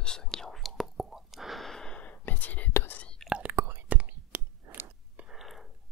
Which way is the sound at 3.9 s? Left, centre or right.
Centre.